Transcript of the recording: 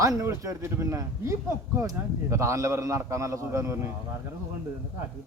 എന്നെ വിളിച്ചു വരുത്തിട്ട് പിന്നെ ഈ പൊക്കോ ഞാൻ താനല്ലേ പറഞ്ഞ് നടക്കാൻ നല്ല സുഖാന്ന് പറഞ്ഞു. സുഖമുണ്ട്. കാറ്റ്.